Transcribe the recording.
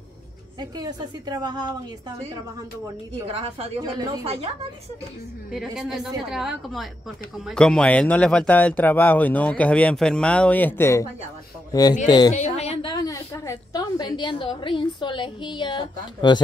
Es que ellos así trabajaban y estaban trabajando bonito. Y gracias a Dios él no fallaba, dice. Pero es que no se trabaja como, porque como él... Como a él no le faltaba el trabajo y no que se había enfermado y este... No fallaba el pobre. Mire, que ellos ahí andaban en el carretón vendiendo rinso, lejía. O sea,